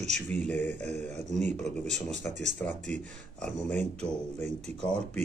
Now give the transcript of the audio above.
Civile a Dnipro, dove sono stati estratti al momento 20 corpi.